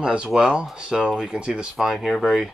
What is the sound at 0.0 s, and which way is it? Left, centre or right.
Speech, right.